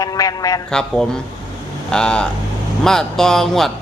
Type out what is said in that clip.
นแม่นแม่น ครับผม มาต่องวด